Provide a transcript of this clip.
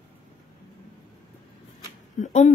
الأم.